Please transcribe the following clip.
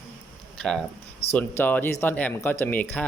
ครับส่วนจอดิจิตอลแอมป์ก็จะมีค่า